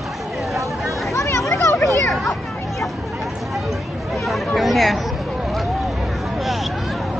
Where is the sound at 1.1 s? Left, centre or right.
Left.